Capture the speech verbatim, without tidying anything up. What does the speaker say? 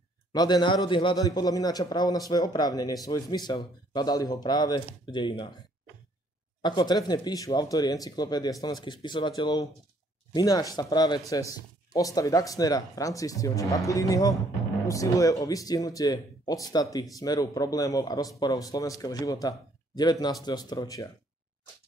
Mladé národy hľadali podľa Mináča právo na svoje oprávnenie, svoj zmysel, hľadali ho práve v dejinách. Ako trefne píšu autori encyklopédie slovenských spisovateľov, Mináč sa práve cez postavy Daxnera, Francisciho či Bakulínyho usiluje o vystihnutie podstaty smeru problémov a rozporov slovenského života devätnásteho storočia.